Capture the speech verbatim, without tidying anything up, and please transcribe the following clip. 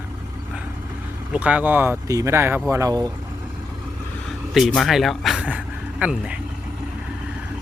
ลูกค้าก็ตีไม่ได้ครับ เพราะว่าเรา ตีมาให้แล้ว อันเนี่ย